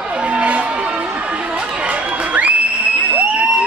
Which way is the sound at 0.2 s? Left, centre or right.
Right.